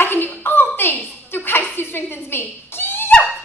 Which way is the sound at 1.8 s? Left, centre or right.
Left.